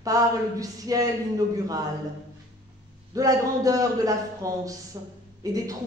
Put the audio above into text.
Parle du ciel inaugural, de la grandeur de la France et des